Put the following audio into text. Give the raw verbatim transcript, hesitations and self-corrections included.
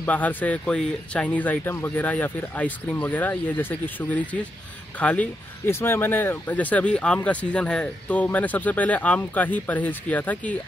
बाहर से कोई चाइनीज़ आइटम वगैरह या फिर आइसक्रीम वगैरह, ये जैसे कि शुगरी चीज़ खा ली। इसमें मैंने जैसे अभी आम का सीज़न है तो मैंने सबसे पहले आम का ही परहेज़ किया था कि।